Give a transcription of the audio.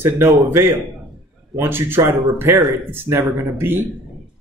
To no avail. Once you try to repair it, it's never going to be.